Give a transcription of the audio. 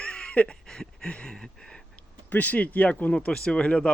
Пишіть, як воно то все виглядало.